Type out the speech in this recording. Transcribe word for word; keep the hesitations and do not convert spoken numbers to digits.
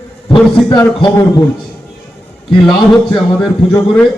ধর্ষিতার খবর পড়ছি। কি লাভ হচ্ছে আমাদের পুজো করে?